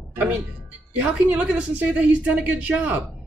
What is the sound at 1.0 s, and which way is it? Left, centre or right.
A woman's voice, centre.